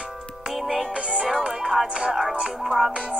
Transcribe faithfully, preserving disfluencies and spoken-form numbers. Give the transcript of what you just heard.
We make Basilicata are two provinces.